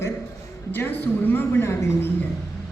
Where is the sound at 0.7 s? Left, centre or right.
Left.